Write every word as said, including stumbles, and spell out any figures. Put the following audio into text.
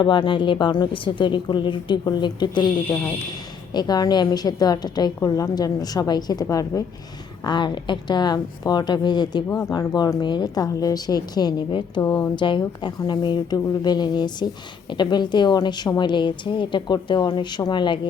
বানাইলে বা অন্য কিছু তৈরি করলে, রুটি করলে একটু তেল দিতে হয়। এ কারণে আমি সেদ্ধ আটাটাই করলাম যেন সবাই খেতে পারবে। আর একটা পরোটা ভেজে দিব আমার বড় মেয়ের, তাহলে সে খেয়ে নেবে। তো যাই হোক, এখন আমি রুটিগুলো বেলে নিয়েছি। এটা বেলতেও অনেক সময় লেগেছে, এটা করতেও অনেক সময় লাগে।